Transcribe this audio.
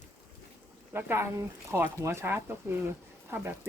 และการถอดหัวชาร์จก็คือถ้าแบต